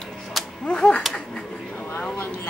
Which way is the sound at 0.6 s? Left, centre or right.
Left.